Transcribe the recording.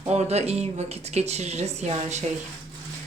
Orada iyi vakit geçiririz yani şey.